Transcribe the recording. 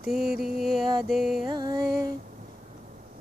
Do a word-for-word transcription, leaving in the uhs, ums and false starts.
तेरी यादें आए।